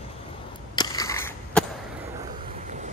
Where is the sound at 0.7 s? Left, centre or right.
Centre.